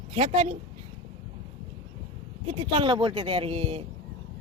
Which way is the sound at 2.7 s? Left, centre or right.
Right.